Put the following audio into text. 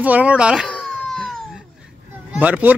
Phone उड़ा रहा भरपूर।